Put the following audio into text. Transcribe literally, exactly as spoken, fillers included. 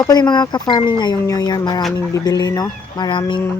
Hopefully, mga ka-farming, ngayong New Year maraming bibili, no? Maraming.